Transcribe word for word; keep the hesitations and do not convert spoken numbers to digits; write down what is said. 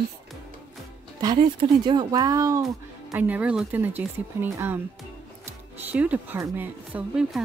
That is gonna do it. Wow. I never looked in the JCPenney um shoe department, so we kind